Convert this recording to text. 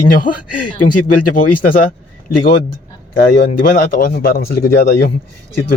Nyo, yung seatbelt niyo po is nasa likod. Kaya yun, di ba nakita ko parang sa likod yata yung seatbelt.